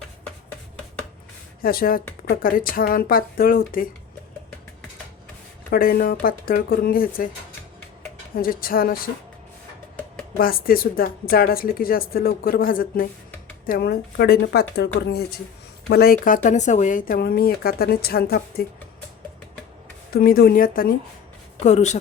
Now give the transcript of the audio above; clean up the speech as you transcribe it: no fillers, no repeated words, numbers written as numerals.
अशा प्रकारे छान पातळ होते. कडेनं पातळ करून घ्यायचं आहे, म्हणजे छान अशी भाजतेसुद्धा. जाड असले की जास्त लवकर भाजत नाही, त्यामुळे कडेनं पातळ करून घ्यायची. मला एका हाताने सवय आहे, त्यामुळे मी एका हाताने छान थापते. तुम्ही दोन्ही हाताने करू शकता.